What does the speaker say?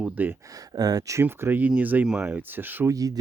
Люди, чим в країні займаються, що їдять.